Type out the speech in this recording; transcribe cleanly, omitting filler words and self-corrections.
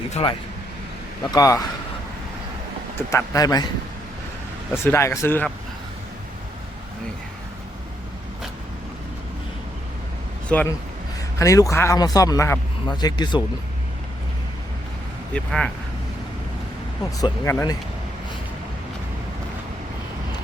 อีกเท่าไหร่ แล้วก็ จะตัดได้ไหม ถ้าซื้อได้ก็ซื้อครับ นี่ ส่วน คันนี้ลูกค้าเอามาซ่อมนะครับ มาเช็คที่ศูนย์25โอ้สวยเหมือนกันนะนี่